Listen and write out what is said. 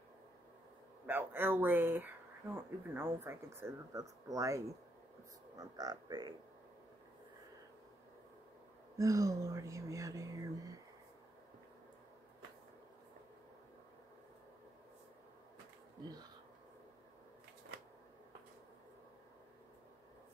About LA. I don't even know if I could say that that's Blythe. It's not that big. Oh, Lord, get me out of here. Ugh.